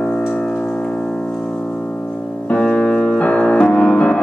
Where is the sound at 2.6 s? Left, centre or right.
Left.